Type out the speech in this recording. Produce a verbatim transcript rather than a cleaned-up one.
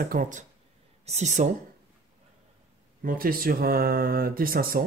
Cinquante six cents monté sur un D cinq cents.